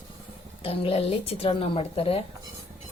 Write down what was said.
ತಂಗ್ಳಲ್ಲಿ ಚಿತ್ರಾನ್ನ ಮಾಡ್ತಾರೆ.